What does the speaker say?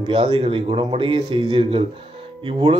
வியாதிகளை குணமடைய செய்தீர்கள். இவ்வுலக.